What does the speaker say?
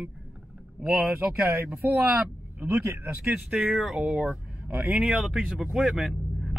Was, okay, before I look at a skid steer or any other piece of equipment,